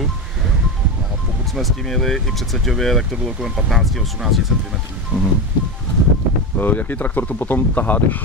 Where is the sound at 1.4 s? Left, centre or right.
Centre.